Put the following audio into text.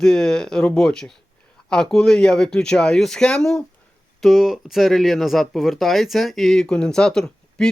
робочих. А коли я виключаю схему, то це реле назад повертається і конденсатор.